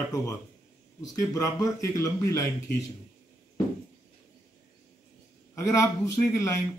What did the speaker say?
काटो मत, उसके बराबर एक लंबी लाइन खींच लो। अगर आप दूसरे की लाइन।